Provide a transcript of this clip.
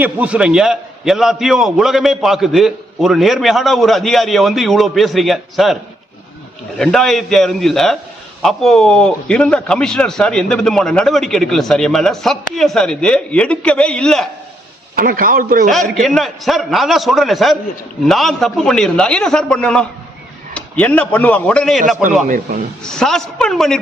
பூசுறீங்க, எல்லாத்தையும் உலகமே பாக்குது. ஒரு நேர்மையான ஒரு அதிகாரியை வந்து இவ்வளவு பேசுறீங்க சார். 2005 அப்போ இருந்த கமிஷனர் சார் எந்த விதமான நடவடிக்கை எடுக்கல சார் என் மேல. சத்தியம் சார், இது எடுக்கவே இல்லை. ஆனா காவல்துறை சார். என்ன சார், நான் தான் சொல்றேனே சார், நான் தப்பு பண்ணியிருந்தா என்ன சார் பண்ணணும்? என்ன பண்ணுவாங்க? உடனே என்ன பண்ணுவாங்க? சஸ்பெண்ட் பண்ணி.